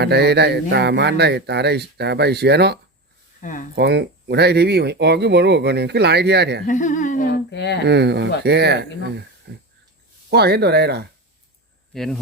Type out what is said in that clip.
ได้ตามาได้ตาได้ตาใบเสียเนาะ ค่ะ ของอุทัยทีวีออกอยู่บ่รู้ก่อนนี่คือหลายเที่ยแท้ ออกแค่ เออโอเค พ่อเห็นตัวใดล่ะ เห็น